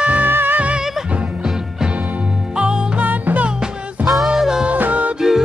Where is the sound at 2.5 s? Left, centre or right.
Right.